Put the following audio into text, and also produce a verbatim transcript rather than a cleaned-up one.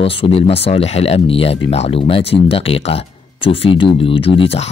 توصل المصالح الأمنية بمعلومات دقيقة تفيد بوجود.